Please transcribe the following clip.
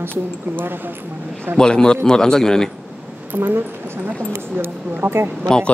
Langsung keluar apa kemana? Boleh, menurut Angga gimana nih? Kemana? Ke sana atau masih jalan keluar? Oke. Mau ke